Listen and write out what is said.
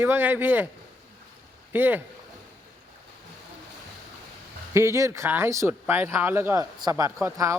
ว่าไงพี่ พี่ยืดขาให้สุดปลายเท้าแล้วก็สะบัดข้อเท้า